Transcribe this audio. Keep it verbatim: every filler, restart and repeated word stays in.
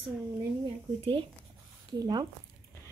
Son ami à côté, qui est là.